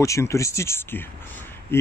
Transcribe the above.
Очень туристический.